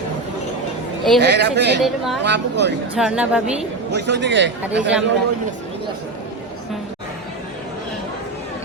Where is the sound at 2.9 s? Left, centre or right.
Centre.